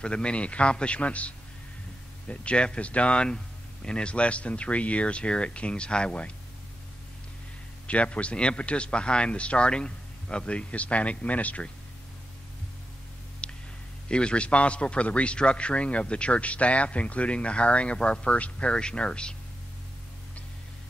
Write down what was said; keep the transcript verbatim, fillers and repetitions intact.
For the many accomplishments that Jeff has done in his less than three years here at Kings Highway. Jeff was the impetus behind the starting of the Hispanic ministry. He was responsible for the restructuring of the church staff, including the hiring of our first parish nurse.